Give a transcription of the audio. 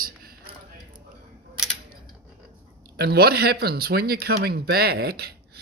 And what happens when you're coming back,